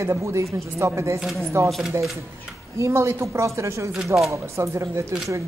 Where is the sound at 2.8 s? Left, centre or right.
Right.